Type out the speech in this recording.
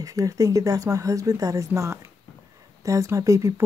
If you're thinking that's my husband, that is not. That's my baby boy.